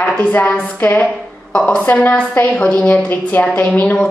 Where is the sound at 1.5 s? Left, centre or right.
Left.